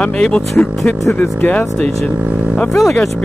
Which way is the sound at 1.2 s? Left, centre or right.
Left.